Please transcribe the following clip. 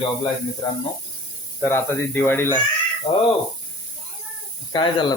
जॉबला आहेत मित्रांनो. तर आता ती दिवाळीला. हो, काय झालं?